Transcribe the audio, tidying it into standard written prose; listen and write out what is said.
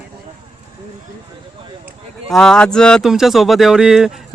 आज तुमच्यासोबत एवढी.